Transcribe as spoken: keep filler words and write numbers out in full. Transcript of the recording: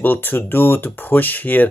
To do to push here.